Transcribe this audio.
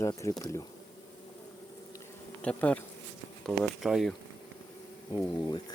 Закріплю. Тепер повертаю у вулик.